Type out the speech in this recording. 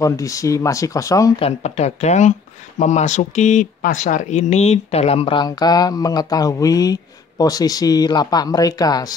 Kondisi masih kosong dan pedagang memasuki pasar ini dalam rangka mengetahui posisi lapak mereka.